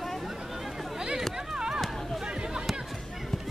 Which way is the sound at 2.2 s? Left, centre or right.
Right.